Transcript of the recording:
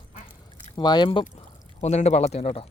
വയമ്പും ഒന്ന് രണ്ട് പള്ളത്തിയുണ്ട് കേട്ടോ.